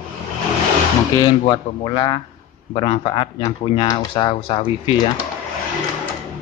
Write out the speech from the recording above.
Mungkin buat pemula bermanfaat yang punya usaha-usaha wifi ya.